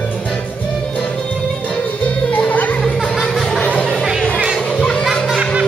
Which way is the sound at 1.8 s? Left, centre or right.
Left.